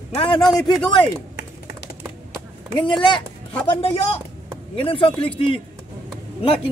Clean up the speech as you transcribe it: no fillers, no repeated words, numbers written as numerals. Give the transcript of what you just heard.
Nga ngan ong ïa phi kawei. Ngin ïaleh haban da ïoh, ngin ym shong kli kti. Na ki.